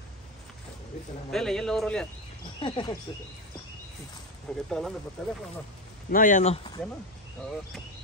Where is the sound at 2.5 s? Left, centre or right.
Centre.